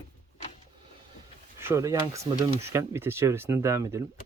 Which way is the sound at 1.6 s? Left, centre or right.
Centre.